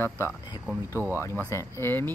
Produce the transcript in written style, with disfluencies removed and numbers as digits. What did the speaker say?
ったへこみ等はありません。